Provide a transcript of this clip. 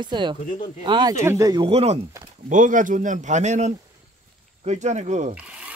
있어요. 그 정도는 돼. 아, 근데 요거는 뭐가 좋냐면 밤에는 그 있잖아요. 그.